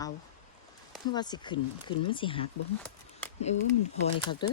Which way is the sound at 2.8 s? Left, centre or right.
Centre.